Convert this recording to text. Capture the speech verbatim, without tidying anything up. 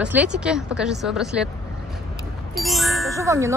Браслетики. Покажи свой браслет. Покажу вам немного.